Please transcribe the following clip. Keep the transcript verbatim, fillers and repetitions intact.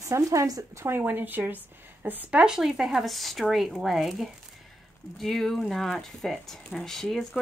Sometimes twenty-one inches, especially if they have a straight leg, do not fit. Now she is going